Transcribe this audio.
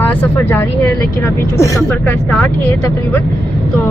सफ़र जारी है, लेकिन अभी चूँकि सफ़र का स्टार्ट ही है तकरीबन, तो।